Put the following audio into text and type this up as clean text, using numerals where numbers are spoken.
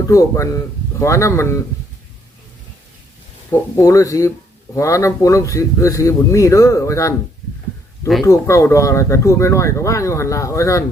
ธูปอันขอน้ำมัน ปู่ฤาษีขอน้ำปู่ฤาษีบุญมีเด้อว่าท่าน จุดธูปเก้าดอกแล้วก็ธูปน้อยๆก็ว่างอยู่หั่นละว่าท่าน